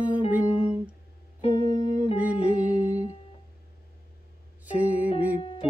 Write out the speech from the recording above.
கோவிலில் சேவிப்போம்.